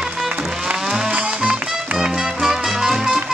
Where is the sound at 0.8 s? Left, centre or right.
Centre.